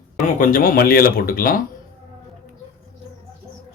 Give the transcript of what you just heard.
அப்புறம் கொஞ்சமாக மல்லி இலை போட்டுக்கலாம்.